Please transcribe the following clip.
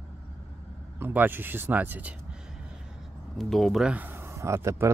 Ну, бачу 16. Добре. А тепер.